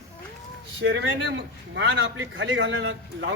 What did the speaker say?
शेरमेने मान आपली खाली घालायला.